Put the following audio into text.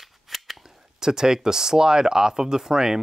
To take the slide off of the frame.